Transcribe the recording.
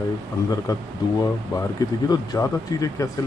अंदर का धुआं बाहर की दिखी, तो ज़्यादा चीज़ें कैसे।